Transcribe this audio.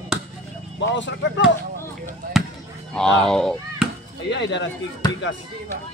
Baos ra klo. Oh. Ay, daras pikas.